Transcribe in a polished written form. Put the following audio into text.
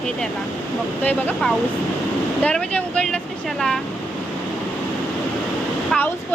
त्याला बघतोय बघा पाऊस. दरवाजा उघडलास कशाला? पाऊस.